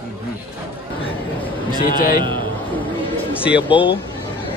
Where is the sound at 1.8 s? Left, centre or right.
Left.